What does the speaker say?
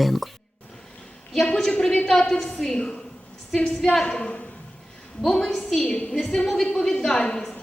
Я хочу привітати всіх з цим святом, бо ми всі несемо відповідальність.